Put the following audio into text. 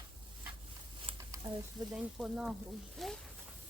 Швиденько нагружу.